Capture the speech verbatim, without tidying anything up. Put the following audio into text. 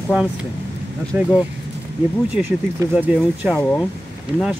Kłamstwem. Dlatego nie bójcie się tych, co zabijają ciało, nasz.